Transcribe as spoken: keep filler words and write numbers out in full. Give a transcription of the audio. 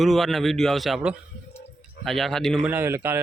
ગુરુવારના video આવશે આપણો. આજે આખા દીનું બનાવે એટલે કાલે.